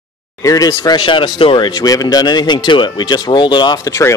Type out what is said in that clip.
Here it is fresh out of storage. We haven't done anything to it. We just rolled it off the trailer.